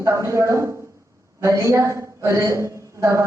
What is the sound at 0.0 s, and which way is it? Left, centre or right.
A man's voice, right.